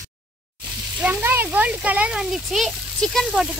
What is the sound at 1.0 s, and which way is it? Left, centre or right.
Speech, right.